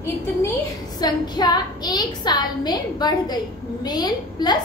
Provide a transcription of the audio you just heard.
इतनी संख्या एक साल में बढ़ गई, मेल प्लस।